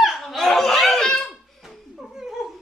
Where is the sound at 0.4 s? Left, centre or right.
Centre.